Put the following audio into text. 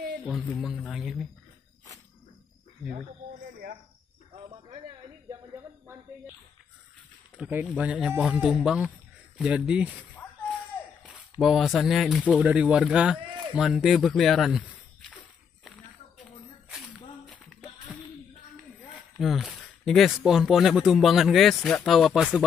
Pohon tumbang kena angin nih. Terkait banyaknya pohon tumbang, jadi bahwasannya info dari warga mante berkeliaran. Nah, ini guys, pohon-pohonnya bertumbangan guys, nggak tahu apa sebab.